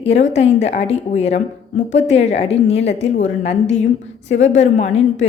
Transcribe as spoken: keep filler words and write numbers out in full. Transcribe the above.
இருபத்தைந்து அடி உயரம், முப்பத்தேழு அடி நீளத்தில் ஒரு நந்தியும் சிவபெருமானின்.